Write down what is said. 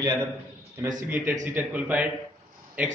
Yadav, MSc BA TET CTET qualified, ex.